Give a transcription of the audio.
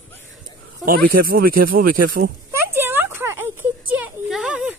Oh, be careful, be careful, be careful. 等下我看会去接伊。